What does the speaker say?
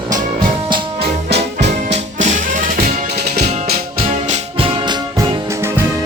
(no speech)